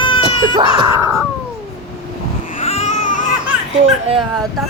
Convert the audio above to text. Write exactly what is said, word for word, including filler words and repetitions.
তো।